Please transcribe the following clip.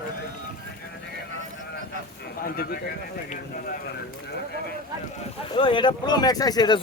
ও, এটা pro max আছে এটা।